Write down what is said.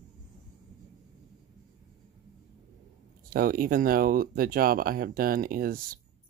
So even though the job I have done is